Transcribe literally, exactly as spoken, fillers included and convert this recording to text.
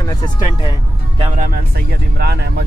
Assistant हैं, cameraman Syed Imran Ahmad.